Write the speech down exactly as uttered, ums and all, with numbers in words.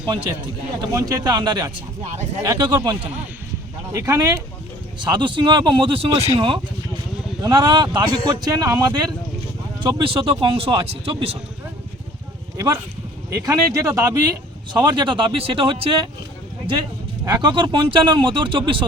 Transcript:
পঞ্চায়েত থেকে একটা পঞ্চায়েতের আন্ডারে আছে এক একর পঞ্চান্ন। এখানে সাধু সিংহ এবং মধু সিংহ সিংহ ওনারা দাবি করছেন আমাদের চব্বিশ শতক অংশ আছে, চব্বিশ শতক। এবার এখানে যেটা দাবি, সবার যেটা দাবি সেটা হচ্ছে যে এক একর পঞ্চান্নর মধ্যে ওর চব্বিশ শতক।